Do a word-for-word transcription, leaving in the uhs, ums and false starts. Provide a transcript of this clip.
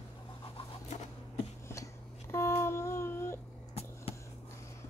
Um.